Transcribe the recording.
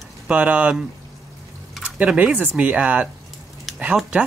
But it amazes me at how